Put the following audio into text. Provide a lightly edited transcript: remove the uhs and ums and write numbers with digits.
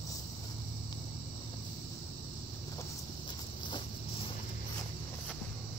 (no speech)